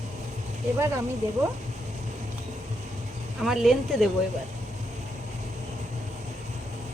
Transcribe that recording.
এবার আমি দেব আমার লেন্থে দেবো এবার।